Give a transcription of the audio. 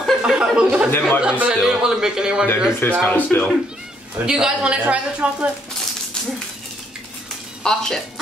That might be stale. But I didn't want to make anyone grossed out. That do taste kind of stale. Do you guys want to try the chocolate? Oh shit.